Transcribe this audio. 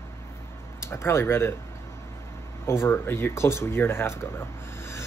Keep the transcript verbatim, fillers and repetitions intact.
I probably read it over a year, close to a year and a half ago now.